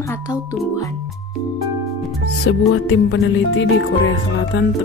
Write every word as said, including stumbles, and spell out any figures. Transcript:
Atau tumbuhan. Sebuah tim peneliti di Korea Selatan.